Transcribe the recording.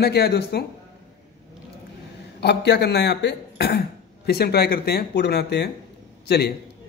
क्या है दोस्तों, अब क्या करना है यहाँ पे फिर से हम ट्राई करते हैं, पोर्ट बनाते हैं। चलिए।